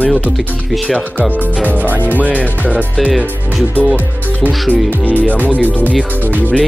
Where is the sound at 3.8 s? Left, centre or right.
Right.